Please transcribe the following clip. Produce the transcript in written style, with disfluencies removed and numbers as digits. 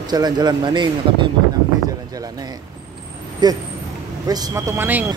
Jalan-jalan maning, tapi mbok nang ndi jalan-jalane. Nggih. Wis metu maning.